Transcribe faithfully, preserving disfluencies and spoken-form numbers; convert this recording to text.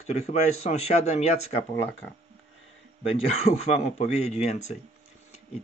Który chyba jest sąsiadem Jacka Polaka. Będzie mógł wam opowiedzieć więcej. I